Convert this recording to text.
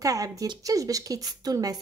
مكعب ديال الثلج باش كيتسدوا المسافات.